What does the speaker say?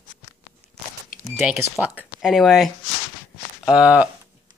Dank as fuck. Anyway,